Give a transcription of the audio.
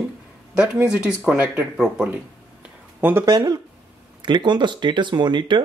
That means it is connected properly. On the panel, click on the status monitor.